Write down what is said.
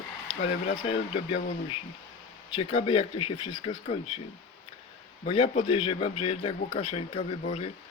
Ale wracając do Białorusi, ciekawe, jak to się wszystko skończy. Bo ja podejrzewam, że jednak Łukaszenka wybory.